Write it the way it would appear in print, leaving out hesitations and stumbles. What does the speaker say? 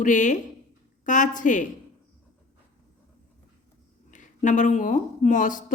দূরে, কাছে। নাম্বার মস্ত।